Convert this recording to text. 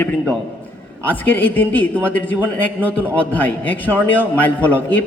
বৃন্দ, আজকের এই দিনটি তোমাদের জীবনের এক নতুন অধ্যায়, এক স্মরণীয় মাইলফলক। এই।